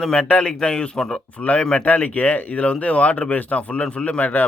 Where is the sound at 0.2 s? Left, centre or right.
Left.